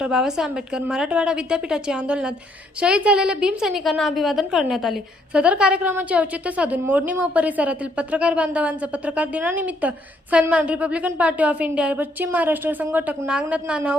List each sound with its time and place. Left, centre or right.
0.0 s a woman's voice: centre